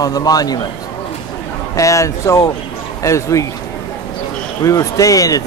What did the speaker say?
On the monuments. And so as we were staying at